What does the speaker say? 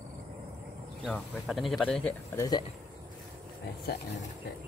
Yo, wis pateni sik, pateni sik, pateni sik. Pesek. Sik.